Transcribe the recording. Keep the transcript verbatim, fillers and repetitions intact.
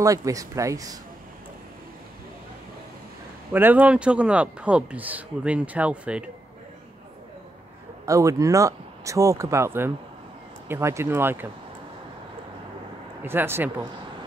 I like this place. Whenever I'm talking about pubs within Telford, I would not talk about them if I didn't like them. It's that simple.